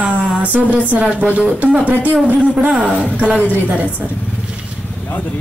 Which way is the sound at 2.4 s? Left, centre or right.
Right.